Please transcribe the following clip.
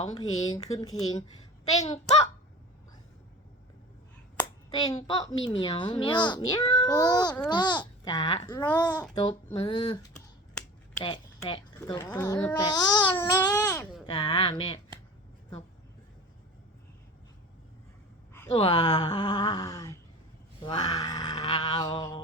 องเพลงขึ้นเคงเต็งโป๊ะ เต็งโป๊ะมีเหมียวเมียวเมียว แม่ จ๋า แม่ ตบมือ แปะแปะตบมือแปะ แม่ จ๋าแม่ ตบ ว้าย ว้าว